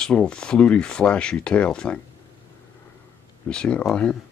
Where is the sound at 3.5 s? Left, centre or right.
Centre.